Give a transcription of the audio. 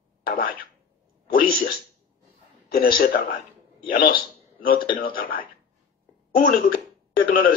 tarbadju. Polisias tene se tarbadju. I anos, no tene no tarbadju. Uniku ke ku no na